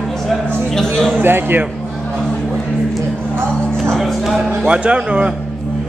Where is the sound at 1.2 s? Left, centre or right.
Right.